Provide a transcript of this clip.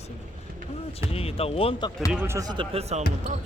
아, 지진이 딱 원 딱 드리블 쳤을 때 패스하면 딱.